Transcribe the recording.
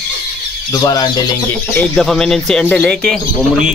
दोबारा अंडे लेंगे। एक दफ़ा मैंने इनसे अंडे लेके वो मुर्गी।